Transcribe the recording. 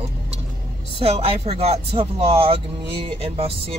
So I forgot to vlog me and Basim.